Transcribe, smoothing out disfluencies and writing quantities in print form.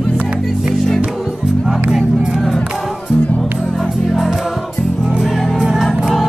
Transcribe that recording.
Vous êtes ici chez vous, après.